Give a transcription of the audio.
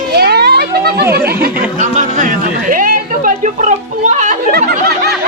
Itu baju perempuan.